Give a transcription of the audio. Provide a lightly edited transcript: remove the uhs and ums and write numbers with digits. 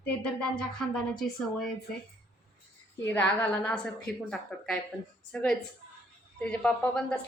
ते तर त्यांच्या खानदानाची सवयच आहे की राग आला ना असं फेकून टाकतात काय पण सगळेच. त्याचे पप्पा पण.